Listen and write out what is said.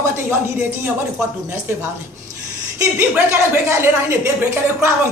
What your leader thing, what they call domestic violence. He big great Kelly later in the big great Kelly cry.